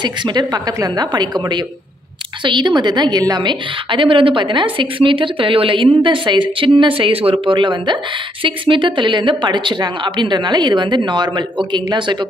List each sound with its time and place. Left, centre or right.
0.0 s a woman's voice: right
2.4 s a woman's voice: right
3.4 s a woman's voice: right